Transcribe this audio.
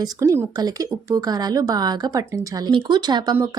వేసుకుని ముక్కలకి ఉప్పు కారాలు బాగా పట్టించాలి. మీకు చేప ముక్క.